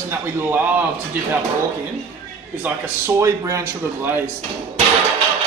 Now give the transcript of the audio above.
That we love to dip our pork in is like a soy brown sugar glaze.